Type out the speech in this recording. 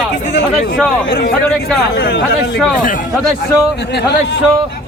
2700, 27 টাকা, 2700, 2700, 2700।